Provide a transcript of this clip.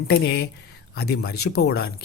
వెంటనే అది మర్చిపోవడానికి.